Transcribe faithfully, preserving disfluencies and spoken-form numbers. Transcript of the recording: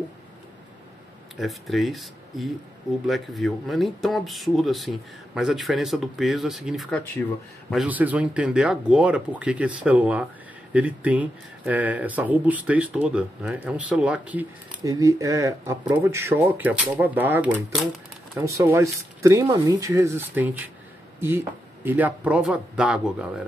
F três e o Blackview. Não é nem tão absurdo assim, mas a diferença do peso é significativa. Mas vocês vão entender agora por que que esse celular ele tem é, essa robustez toda, né? É um celular que ele é a prova de choque, a prova d'água. Então é um celular extremamente resistente e ele é a prova d'água, galera.